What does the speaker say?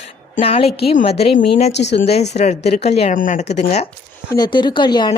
நாளைக்கு மதுரை மீனாட்சி சுந்தரேஸ்வரர் திருக்கல்யாணம் நடக்குதுங்க. இந்த திருக்கல்யாண